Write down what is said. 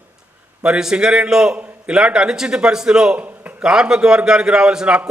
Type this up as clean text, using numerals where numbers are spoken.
మరి సింగరేణిలో ఇలాంటి అనిశ్చిత పరిస్థితిలో కార్మిక వర్గానికి రావాల్సిన హక్కు.